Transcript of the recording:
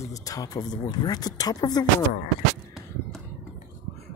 The top of the world. We're at the top of the world.